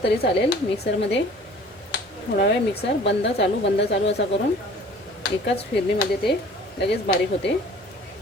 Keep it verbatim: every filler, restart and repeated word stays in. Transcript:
तरी चालेल. मिक्सरमध्ये थोडा वेळ मिक्सर बंद चालू बंद चालू असा करून एकाच फिरणीमध्ये ते लगेच बारीक होते.